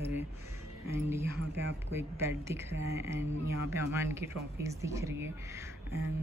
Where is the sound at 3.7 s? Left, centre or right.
Centre.